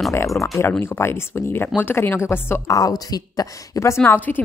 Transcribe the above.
9 euro, ma era l'unico paio disponibile. Molto carino anche questo outfit. Il prossimo outfit.